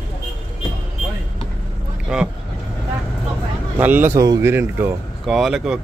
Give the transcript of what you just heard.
ആ നല്ല സൗകര്യം ഉണ്ട് കേട്ടോ. കാലൊക്കെ.